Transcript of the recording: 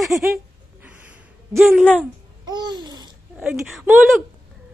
Diyan lang. Ay, mahulog.